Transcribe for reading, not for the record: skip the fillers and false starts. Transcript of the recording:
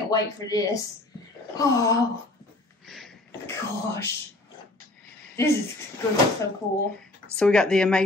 Wait for this. Oh, gosh. This is going to be so cool. So we got the Amazing.